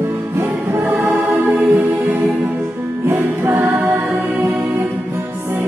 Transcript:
In qualis.